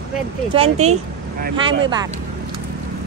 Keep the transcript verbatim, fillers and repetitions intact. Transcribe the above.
hai mươi. hai mươi bạt.